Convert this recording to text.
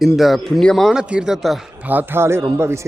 இந்த புண்ணியமான தீர்த்தத்தை பார்த்தாலே ரொம்ப.